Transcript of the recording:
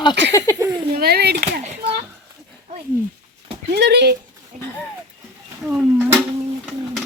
മേടിച്ചാ.